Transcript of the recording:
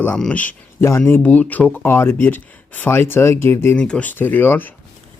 Yaralanmış. Yani bu çok ağır bir fight'a girdiğini gösteriyor.